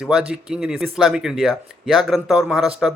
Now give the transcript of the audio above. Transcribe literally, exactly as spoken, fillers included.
Shivaji King in Islamic India या ग्रंथावर महाराष्ट्रात.